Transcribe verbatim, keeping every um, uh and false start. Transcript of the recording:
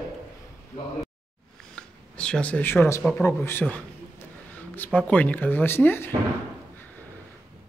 Сейчас я еще раз попробую все спокойненько заснять.